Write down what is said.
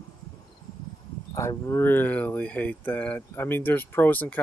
I really hate that. I mean, there's pros and cons.